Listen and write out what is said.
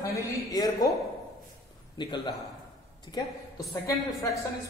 Finally air को निकल रहा है, ठीक है। तो second refraction is